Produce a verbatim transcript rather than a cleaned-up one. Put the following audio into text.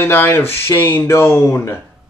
Nine of Shane Doan.